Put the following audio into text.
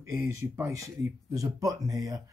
Is you basically, there's a button here.